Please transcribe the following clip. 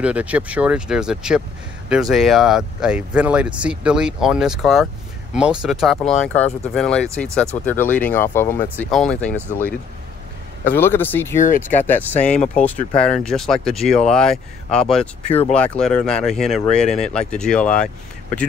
To the chip shortage, there's a ventilated seat delete on this car. Most of the top of the line cars with the ventilated seats, that's what they're deleting off of them. It's the only thing that's deleted. As we look at the seat here, it's got that same upholstered pattern just like the GLI, but it's pure black leather, not a hint of red in it like the GLI. But you